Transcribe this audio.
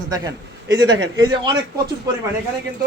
দেখেন, এই যে দেখেন, এই যে অনেক প্রচুর পরিমাণ এখানে কিন্তু।